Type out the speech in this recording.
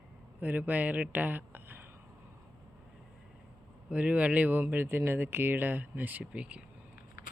ഒരു പയറിട്ടാൽ ഒരു വള്ളി പോകുമ്പോഴത്തേനത് കീട നശിപ്പിക്കും.